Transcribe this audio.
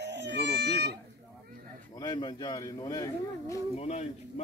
Il loro vivo. Non è mangiare, non è.